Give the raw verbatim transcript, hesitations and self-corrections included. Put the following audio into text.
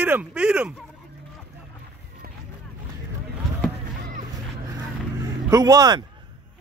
Beat him, beat him. Who won?